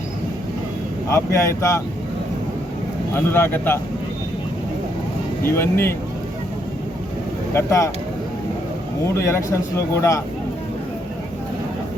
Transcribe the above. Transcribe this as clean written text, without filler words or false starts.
ఆప్యాయత, అనురాగత ఇవన్నీ గత 3 ఎలక్షన్స్లో కూడా.